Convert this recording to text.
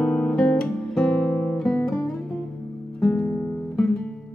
(no speech)